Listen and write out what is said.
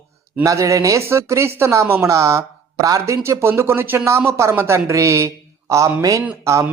నజరేయుడైన యేసు క్రీస్తు నామమున ప్రార్థించి పొందుకొనుచున్నాము పరమ తండ్రి. ఆమేన్. ఆమేన్.